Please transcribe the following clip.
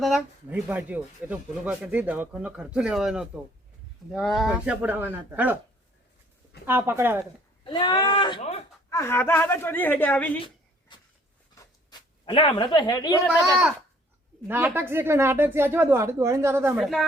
હતા? નહીં ભાજ્યો, એ તો ભૂલુભા કદી દવાખાનો ખર્ચો લેવાનો હતો, પૈસા પડાવવાના હતા. હેડો. આ પકડ્યા હતા. અલ્યા, આ હાદા હાદા ચોરી હેડે આવી હી. અલ્યા, હમણાં તો હેડી નતા. નાટક છે એટલે નાટક છે. આ જો દોડીને જતા હતા હમણાં. એટલે.